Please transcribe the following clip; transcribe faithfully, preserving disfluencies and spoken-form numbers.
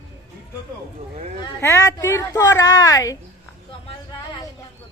হ্যাঁ, তীর্থ রায়।